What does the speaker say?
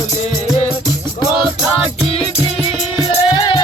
কথা কি দিলে?